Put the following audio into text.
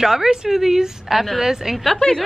Strawberry smoothies after this, and that place